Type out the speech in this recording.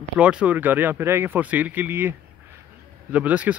Plots और घर यहाँ पे रहेंगे फॉर सेल के लिए। ज़बरदस्त।